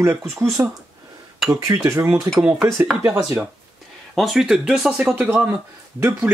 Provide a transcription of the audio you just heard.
Moule à couscous. Donc cuite, je vais vous montrer comment on fait, c'est hyper facile. Ensuite, 250 g de poulet.